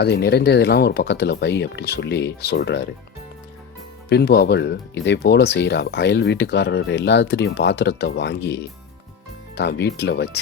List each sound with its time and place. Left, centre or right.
0.0 s speech: left
4.1 s speech: left